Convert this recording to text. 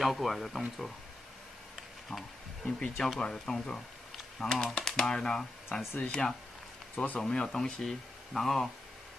交过来的动作，好，硬币交过来的动作，然后拉一拉，展示一下，左手没有东西，然后。